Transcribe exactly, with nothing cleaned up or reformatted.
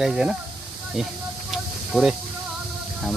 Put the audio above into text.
Guys होइन, ए पुरै।